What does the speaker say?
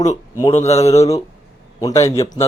360 రోజులు ఉంటాయని చెప్తున్నారు.